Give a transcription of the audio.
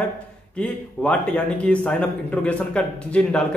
कि वाट यानी कि sign of interrogation का चिन्ह डालकर।